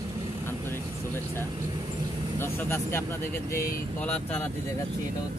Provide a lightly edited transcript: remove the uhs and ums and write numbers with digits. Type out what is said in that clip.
আন্তরিক শুভেচ্ছা। দর্শক, আজকে আপনাদেরকে যেই কলার চারাটি দেখাচ্ছি এটা হচ্ছে